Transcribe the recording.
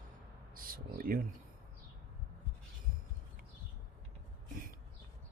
So yun.